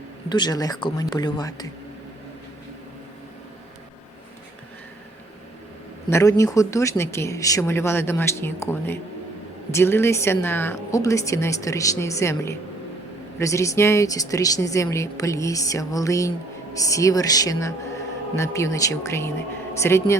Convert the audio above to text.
Дуже легко маніпулювати. Народні художники, що малювали домашні ікони, ділилися на області, на історичні землі. Розрізняють історичні землі Полісся, Волинь, Сіверщина на півночі України, Середня.